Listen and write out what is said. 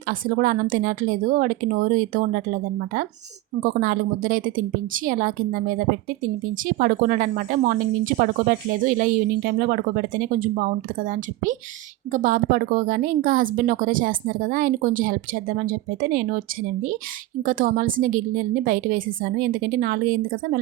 అసలు కూడా అన్నం తినట్లేదు, వాడికి నోరు ఈతో ఉండట్లేదు అనమాట. ఇంకొక 4 ముద్దలు అయితే తినిపించి అలా కింద మీద పెట్టి తినిపించి పడుకున్నాడు అనమాట. మార్నింగ్ నుంచి పడుకోబెట్టలేదు, ఇలా ఈవినింగ్ టైంలో పడుకోబెడితేనే కొంచెం బాగుంటుంది కదా అని చెప్పి. ఇంకా బాబు పడుకోగానే ఇంకా హస్బెండ్ ఒకరే చేస్తున్నారు కదా, ఆయన కొంచెం హెల్ప్ చేద్దామని చెప్పి అయితే నేను వచ్చానండి. ఇంకా తోమాల్సిన గిన్నెలని బయట వేసేసాను, ఎందుకంటే 4 అయింది కదా.